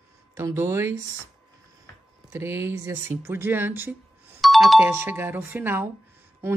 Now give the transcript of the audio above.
Então, 2, 3 e assim por diante, até chegar ao final, onde